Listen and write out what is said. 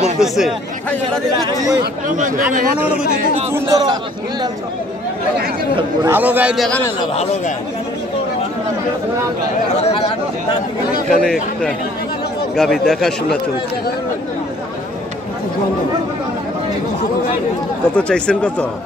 বলতেছে। ভালো গায়ে দেখা না, ভালো গায়ে। এখানে একটা গাভী দেখাশোনা চলছে। কত চাইছেন? কত?